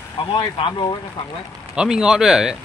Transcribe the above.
เอาง้ออีก3 โลไว้ก็สั่งไว้ อ๋อมีเงาะด้วยเหรอ